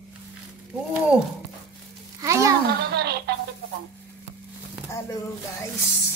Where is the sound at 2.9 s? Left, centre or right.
Right.